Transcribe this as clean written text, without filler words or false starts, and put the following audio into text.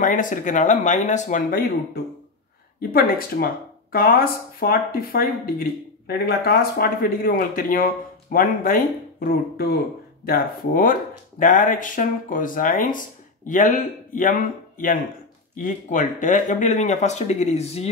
Minus இருக்கிறதுனால -1 by root 2. இப்போ நெக்ஸ்ட்டுமா cos 45 degree, ரைட்டுங்களா? Cos 45 degree உங்களுக்கு தெரியும் 1 by root 2. Therefore direction cosines LMN equal to எப்படி எழுதுவீங்க? First degree.